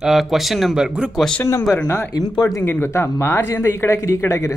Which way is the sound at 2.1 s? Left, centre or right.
Left.